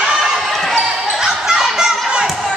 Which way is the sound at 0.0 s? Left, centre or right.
Centre.